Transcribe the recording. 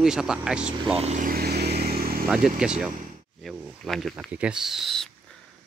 Wisata Explore. Lanjut guys ya. Yuk lanjut lagi guys.